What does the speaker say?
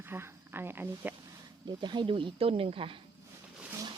ค่ะอันนี้จะเดี๋ยวจะให้ดูอีกต้นหนึ่งค่ะ